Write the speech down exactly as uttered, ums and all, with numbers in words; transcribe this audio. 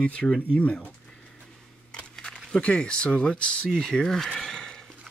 Through an email. Okay, so let's see here.